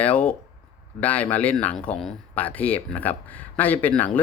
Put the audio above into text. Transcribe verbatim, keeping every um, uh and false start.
แล้ว ได้มาเล่นหนังของป่าเทพนะครับ น่าจะเป็นหนังเรื่อง